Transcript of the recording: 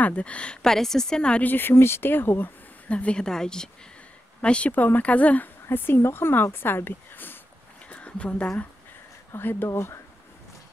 Parece um cenário de filme de terror, na verdade. Mas, tipo, é uma casa, assim, normal, sabe? Vou andar ao redor.